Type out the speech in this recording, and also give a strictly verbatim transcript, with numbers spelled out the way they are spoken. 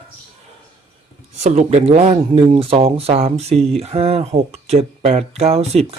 สรุปเด่นล่าง หนึ่ง สอง สาม สี่ ห้า หก เจ็ด แปด เก้า สิบ